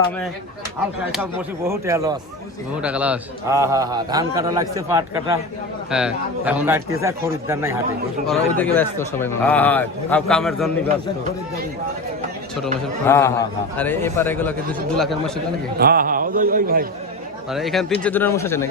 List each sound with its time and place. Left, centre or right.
1.1 s a man's voice: centre
8.3 s a man's voice: centre
12.6 s a man's voice: centre
15.8 s a man's voice: right
17.5 s a man's voice: centre